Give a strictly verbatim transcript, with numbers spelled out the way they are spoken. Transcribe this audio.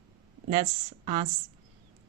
That's us.